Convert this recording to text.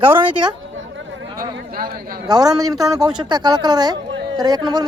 गावरान येते का? गावरानमध्ये मित्रांनो पाहू शकता, काळा कलर आहे. तर एक नंबर.